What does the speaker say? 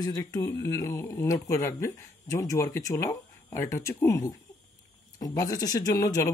একটু নোট করে রাখবে, যেমন জোয়ারকে চোলাম আর এটা হচ্ছে কুম্ভু। বাজরা চাষের জন্য জলবায়ু।